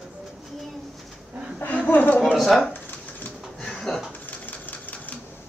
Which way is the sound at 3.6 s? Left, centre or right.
Centre.